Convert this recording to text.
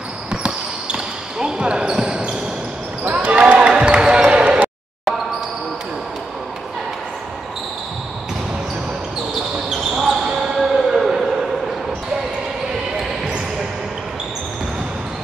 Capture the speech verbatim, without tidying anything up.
Super! Tak jest!